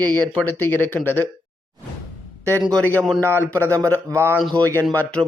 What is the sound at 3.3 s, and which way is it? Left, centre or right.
A man's voice, right.